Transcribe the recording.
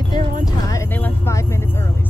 They're on time and they left 5 minutes early.